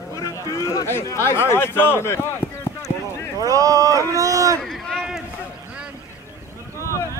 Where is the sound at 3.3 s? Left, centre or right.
Right.